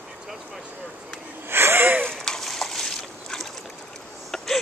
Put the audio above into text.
You touch my shorts, I'm gonna be.